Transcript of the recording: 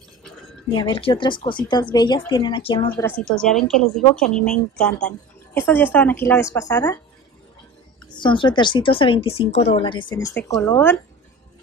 Y a ver qué otras cositas bellas tienen aquí en los bracitos. Ya ven que les digo que a mí me encantan. Estas ya estaban aquí la vez pasada. Son suetercitos a $25 en este color.